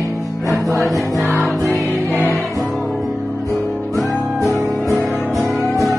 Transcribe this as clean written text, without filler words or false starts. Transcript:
Проходят на.